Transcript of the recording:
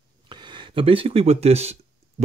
Now basically what